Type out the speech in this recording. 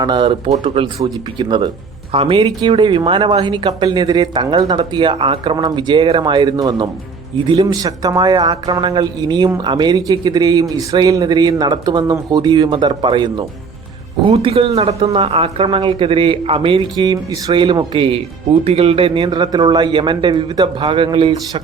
റിപ്പോർട്ടുകൾ സൂചിപ്പിക്കുന്നത്. അമേരിക്കയുടെ വിമാനവാഹിനി കപ്പലിനെതിരെ തങ്ങൾ നടത്തിയ ആക്രമണം വിജയകരമായിരുന്നുവെന്നും ഇതിലും ശക്തമായ ആക്രമണങ്ങൾ ഇനിയും അമേരിക്കയ്ക്കെതിരെയും ഇസ്രയേലിനെതിരെയും നടത്തുമെന്നും ഹൂതി വിമതർ പറയുന്നു. ഹൂത്തികൾ നടത്തുന്ന ആക്രമണങ്ങൾക്കെതിരെ അമേരിക്കയും ഇസ്രയേലുമൊക്കെ ഹൂത്തികളുടെ നിയന്ത്രണത്തിലുള്ള യമന്റെ വിവിധ ഭാഗങ്ങളിൽ.